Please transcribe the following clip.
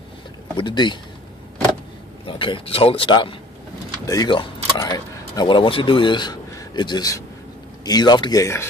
With the D. Okay, just hold it, stop. There you go. All right. Now what I want you to do is just ease off the gas.